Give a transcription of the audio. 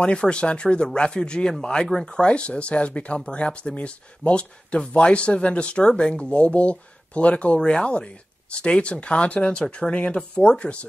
21st century, the refugee and migrant crisis has become perhaps the most divisive and disturbing global political reality. States and continents are turning into fortresses.